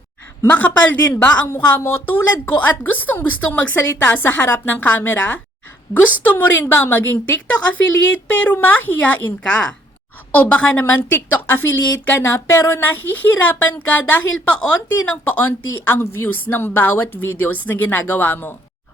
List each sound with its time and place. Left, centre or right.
0.4 s a woman's voice: left
12.8 s a woman's voice: left